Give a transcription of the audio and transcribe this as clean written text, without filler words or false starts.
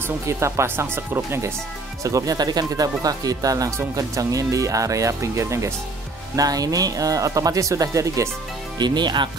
Langsung kita pasang sekrupnya guys. Sekrupnya tadi kan kita buka, kita langsung kencengin di area pinggirnya guys. Nah ini otomatis sudah jadi guys. Ini akan